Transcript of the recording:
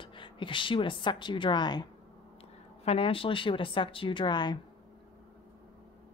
Because she would have sucked you dry. Financially, she would have sucked you dry.